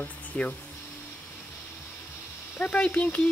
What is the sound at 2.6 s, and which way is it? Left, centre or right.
Speech, left.